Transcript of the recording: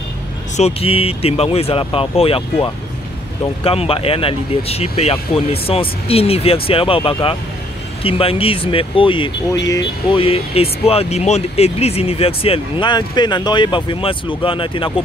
Soki tembango ezala par rapport ya quoi? Donc Nkamba eya na leadership ya connaissance universelle. Balobaka kimbanguisme oye oye oye, espoir du monde, église universelle. Ngai mpe na nda oyeba vraiment slogan wana te.